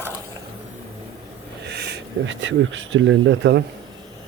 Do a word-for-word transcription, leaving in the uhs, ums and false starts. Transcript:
Evet, uyku sütürlerini de atalım.